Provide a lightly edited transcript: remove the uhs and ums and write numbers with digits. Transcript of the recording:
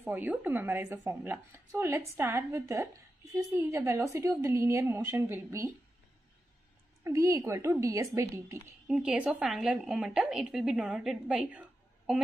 For you to memorize the formula. So let's start with it. If you see, the velocity of the linear motion will be v equal to ds by dt. In case of angular momentum, it will be denoted by.